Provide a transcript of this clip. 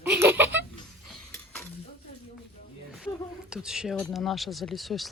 Тут ще одна наша за лісою.